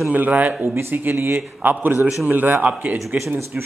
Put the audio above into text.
मिल रहा है ओबीसी के लिए, आपको रिजर्वेशन मिल रहा है आपके एजुकेशन इंस्टीट्यूशन।